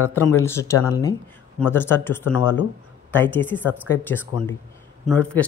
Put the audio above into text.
రత్నం real estate ఛానల్ని మొదటిసారి చూస్తున్న వాళ్ళు దయచేసి సబ్స్క్రైబ్ చేసుకోండి. నోటిఫికేషన్.